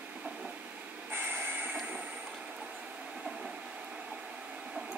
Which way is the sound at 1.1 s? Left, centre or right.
Right.